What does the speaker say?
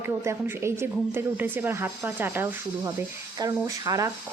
ও তো এখন এই যে ঘুম থেকে উঠেছে, এবার হাত পা চাটাও শুরু হবে, কারণ ও সারাক্ষণ।